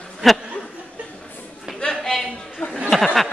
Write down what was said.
The end.